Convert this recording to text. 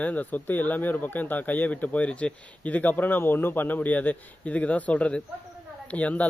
இந்த சொத்து எல்லாமே ஒரு பக்கம் கையை விட்டு போயிருச்சு. இதுக்கப்புறம் நம்ம ஒன்றும் பண்ண முடியாது. இதுக்கு தான் சொல்கிறது, எந்த.